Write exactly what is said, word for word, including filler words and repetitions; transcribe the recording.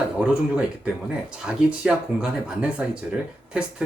여러 종류가 있기 때문에 자기 치아 공간에 맞는 사이즈를 테스트.